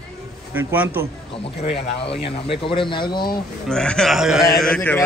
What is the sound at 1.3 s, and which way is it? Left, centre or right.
Speech, left.